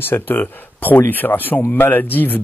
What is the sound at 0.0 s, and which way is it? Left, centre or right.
Speech, left.